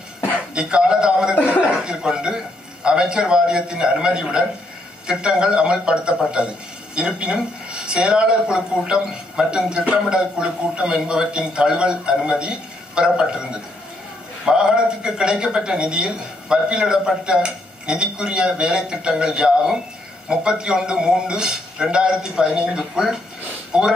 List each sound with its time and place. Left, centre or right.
0.6 s a man's voice: right